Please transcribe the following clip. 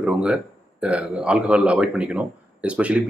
இருக்கிறவங்க alcohol avoid பண்ணிக்கணும். Especially.